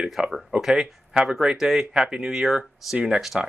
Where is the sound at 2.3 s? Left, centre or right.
Centre.